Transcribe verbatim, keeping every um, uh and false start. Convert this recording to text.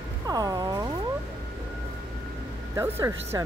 Oh, those are some.